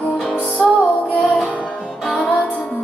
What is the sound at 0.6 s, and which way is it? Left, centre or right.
Music, centre.